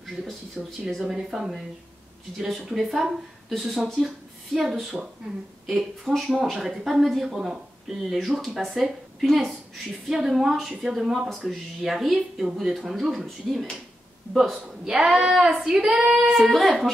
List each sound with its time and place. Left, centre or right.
0.6 s a woman's voice: centre
1.0 s female singing: centre
2.3 s a woman's voice: centre
4.9 s speech: right
5.7 s a woman's voice: centre
14.9 s speech: centre
15.1 s female singing: centre
16.5 s a woman's voice: centre